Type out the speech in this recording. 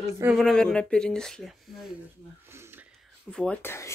Его, наверное, перенесли. Наверное. Вот.